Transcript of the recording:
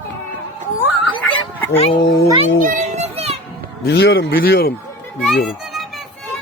Oo. Biliyorum, biliyorum. Biliyorum.